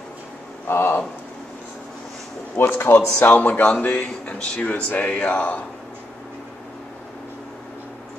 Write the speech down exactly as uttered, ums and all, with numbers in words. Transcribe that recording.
Uh, what's called Salmagundi, and she was a uh,